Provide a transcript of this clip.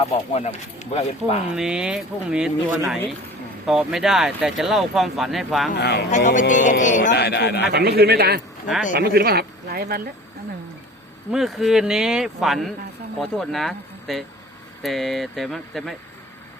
บอกว่านะเมื่อเห็น พรุ่งนี้ตัวไหน ตอบไม่ได้ แต่จะเล่าความฝันให้ฟัง อ้าว ให้เขาไปตีกันเองเนาะ ได้ได้ได้ฝันเมื่อคืนไหมตา นะ ฝันเมื่อคืนหรือเปล่าครับ หลายวันแล้วหนึ่ง เมื่อคืนนี้ฝันขอโทษนะ แต่ไม่